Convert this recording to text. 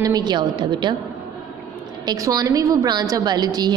क्या होता है बेटा? टेक्सोनॉमी वो branch of biology.